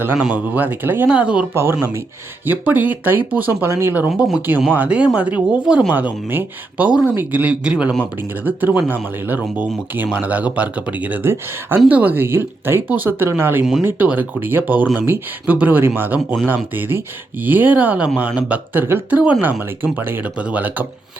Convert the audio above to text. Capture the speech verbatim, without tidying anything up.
நம்ம விவாதிக்கலை. ஏன்னா அது ஒரு பௌர்ணமி. எப்படி தைப்பூசம் பழனியில் ரொம்ப முக்கியமோ அதே மாதிரி ஒவ்வொரு மாதமுமே பௌர்ணமி கிரி கிரிவலம் அப்படிங்கிறது திருவண்ணாமலையில் ரொம்பவும் முக்கியமானதாக பார்க்கப்படுகிறது. அந்த வகையில் தைப்பூச திருநாளை முன்னிட்டு வரக்கூடிய பௌர்ணமி பிப்ரவரி மாதம் ஒன்றாம் தேதி ஏராளமான பக்தர்கள் திருவண்ணாமலைக்கும் படையெடுப்பது வழக்கம்.